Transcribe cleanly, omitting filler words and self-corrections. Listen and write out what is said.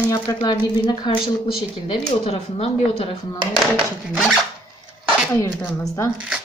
Yapraklar birbirine karşılıklı şekilde bir o tarafından bir o tarafından olacak şekilde ayırdığımızda.